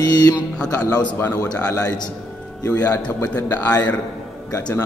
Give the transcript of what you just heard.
Haka Allah subhanahu wata'ala ya ce yau ya tabbatar da ayar ga tana.